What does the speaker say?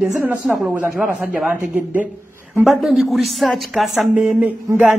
Nze tonasina kulowooza nti oba abasajja bantegedde. Mbadde ndi ku research kasa mmeeme nga.